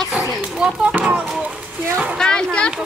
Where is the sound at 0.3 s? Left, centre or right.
Centre.